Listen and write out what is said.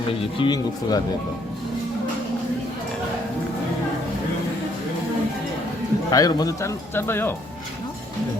이제 비빔국수가 돼서. 가위로 먼저 잘라요. 네.